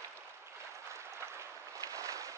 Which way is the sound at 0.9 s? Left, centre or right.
Right.